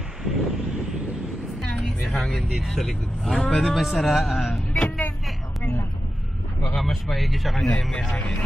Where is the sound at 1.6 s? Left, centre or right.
Centre.